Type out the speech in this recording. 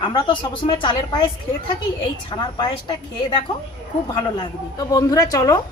আমরা তো সবসময় চালের পায়েস খেয়ে থাকি, এই ছানার পায়েসটা খেয়ে দেখো খুব ভালো লাগবে। তো বন্ধুরা চলো।